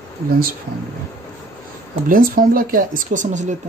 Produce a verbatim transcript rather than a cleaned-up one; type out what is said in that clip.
Lens formula. अब lens formula क्या है इसको समझ लेते हैं।